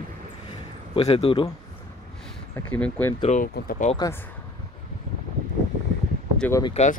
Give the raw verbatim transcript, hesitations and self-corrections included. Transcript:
Pues es duro. Aquí me encuentro con tapabocas. Llego a mi casa.